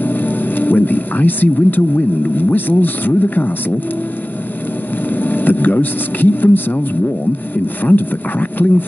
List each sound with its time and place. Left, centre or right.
0.0 s speech: left
5.1 s speech: left